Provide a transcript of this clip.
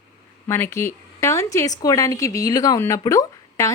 మనకి టర్న్ చేసుకోవడానికి వీలుగా ఉన్నప్పుడు టర్న్.